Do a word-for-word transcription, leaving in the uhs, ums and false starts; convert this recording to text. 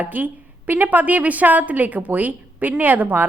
പിന്നെ പതിയെ വിഷാദത്തിലേക്ക് പോയി. പിന്നെ അത് മാറി.